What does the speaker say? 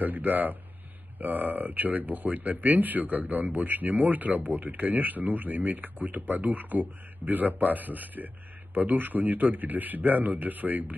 Когда человек выходит на пенсию, когда он больше не может работать, конечно, нужно иметь какую-то подушку безопасности. Подушку не только для себя, но и для своих близких.